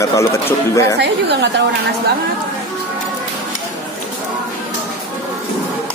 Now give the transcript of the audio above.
Nggak terlalu kecut juga ya. Rasanya juga nggak terlalu nanas banget.